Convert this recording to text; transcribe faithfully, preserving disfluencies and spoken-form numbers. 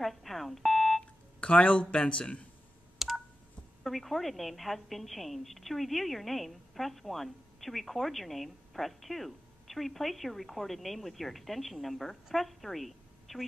Press pound. Kyle Benson. Your recorded name has been changed. To review your name, press one. To record your name, press two. To replace your recorded name with your extension number, press three. To re-